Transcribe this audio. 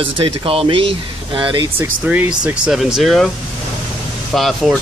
Hesitate to call me at 863-670-54.